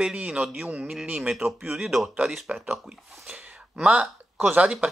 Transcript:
Pelino di un millimetro più ridotta rispetto a qui. Ma cos'ha di